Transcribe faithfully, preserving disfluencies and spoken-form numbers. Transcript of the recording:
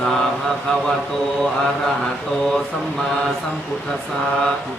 ภะคะวะโตอะระหะโตสัมมาสัมพุทธัสสะ